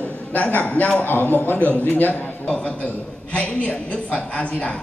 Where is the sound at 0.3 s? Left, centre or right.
Left.